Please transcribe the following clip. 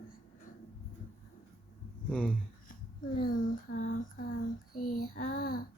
อืม 1 2 3 4 5